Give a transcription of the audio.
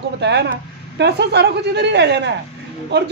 आपको बताया ना, पैसा सारा कुछ इधर ही रह जाना है। और।